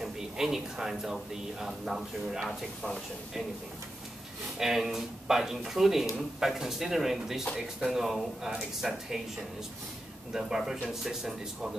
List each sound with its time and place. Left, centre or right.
0.0 s speech: centre
4.6 s speech: centre
10.3 s speech: centre